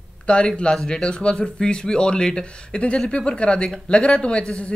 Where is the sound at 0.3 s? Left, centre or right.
Centre.